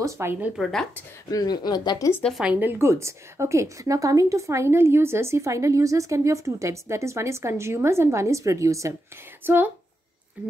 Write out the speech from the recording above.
Final product, that is the final goods. Okay, now coming to final users, see, final users can be of two types, that is, one is consumers and one is producer. So